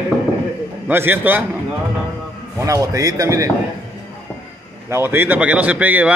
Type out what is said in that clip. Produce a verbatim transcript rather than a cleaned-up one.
No es cierto, ¿ah? No, no, no. Una botellita, mire. La botellita para que no se pegue, va.